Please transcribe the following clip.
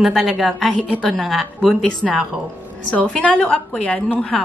Na talagang, ay, eto na nga, buntis na ako. So, finollow up ko yan nung hapon.